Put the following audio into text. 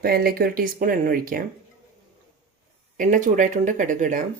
പാനിലേക്ക് ഒരു ടീസ്പൂൺ എണ്ണ ഒഴിക്കാം. എണ്ണ ചൂടായിട്ടുണ്ട്, കടുകിടാം.